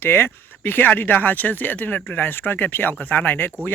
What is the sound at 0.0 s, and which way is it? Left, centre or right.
Speech, left.